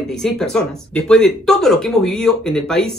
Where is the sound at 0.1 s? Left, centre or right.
Centre.